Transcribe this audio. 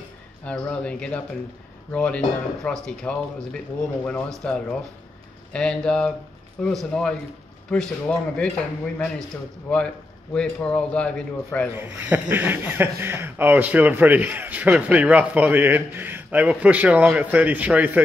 Rather than get up and ride in the frosty cold. It was a bit warmer when I started off. And Lewis and I pushed it along a bit, and we managed to wear poor old Dave into a frazzle. I was feeling pretty rough by the end. They were pushing along at 33,